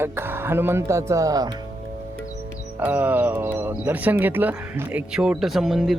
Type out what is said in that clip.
हनुमंताचा दर्शन घेतलं. एक छोटंसं मंदिर.